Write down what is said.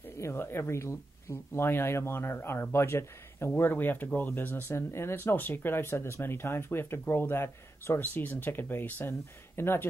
Every line item on our budget, and where do we have to grow the business? And it's no secret, I've said this many times, we have to grow that sort of season ticket base, and not just